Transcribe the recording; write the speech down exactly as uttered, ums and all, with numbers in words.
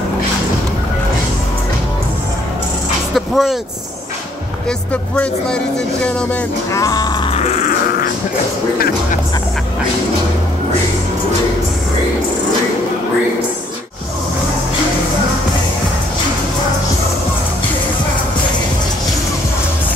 It's the Prince. It's the Prince, ladies and gentlemen. Ah.